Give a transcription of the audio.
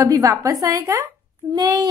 कभी वापस आएगा? नहीं।